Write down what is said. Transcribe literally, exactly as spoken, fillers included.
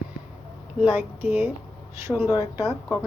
Like দিয়ে সুন্দর একটা কমেন্ট।